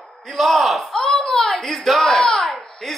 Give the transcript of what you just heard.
He lost. Oh my He's done. Gosh. He's